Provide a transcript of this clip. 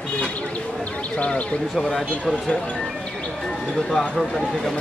কর্মী সভার আয়োজন করেছে। বিগত 18 তারিখ থেকে।